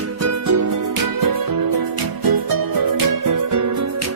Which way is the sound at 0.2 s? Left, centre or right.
Right.